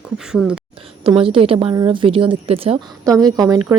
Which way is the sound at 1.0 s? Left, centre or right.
Right.